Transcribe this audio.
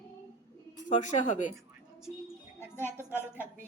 ফর্সা হবে। একদম এত কালো থাকবে।